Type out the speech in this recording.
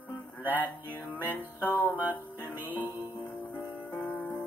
That you meant so much to me.